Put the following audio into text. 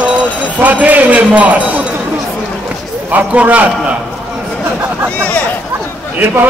Подивимось. Акуратно. І